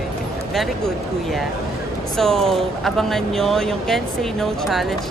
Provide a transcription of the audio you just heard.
Very good, kuya. So, abangan nyo yung Can't Say No Challenge.